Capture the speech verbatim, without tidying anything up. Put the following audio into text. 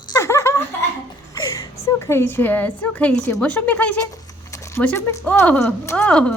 શું ખાઈ છે? શું ખાઈ છે? મોસંબી ખાઈ છે? મોસંબી? ઓહો ઓહો.